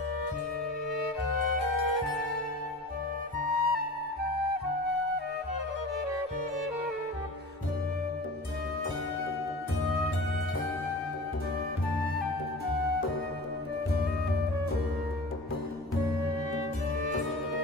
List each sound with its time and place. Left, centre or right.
3.3 s flute: right